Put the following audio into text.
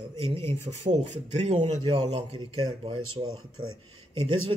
En vervolg vir 300 jaar lank het die kerk baie swaar gekry. En dis wat